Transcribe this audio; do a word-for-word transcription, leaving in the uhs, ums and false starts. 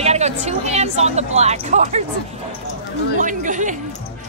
You gotta go two hands on the black cards. One good hand.